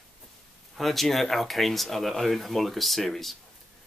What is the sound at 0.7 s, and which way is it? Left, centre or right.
Speech, centre.